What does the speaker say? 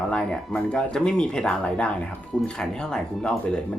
ออนไลน์เนี่ยมันก็จะไม่มีเพดานรายได้นะครับ คุณขายได้เท่าไหร่คุณก็เอาไปเลยมัน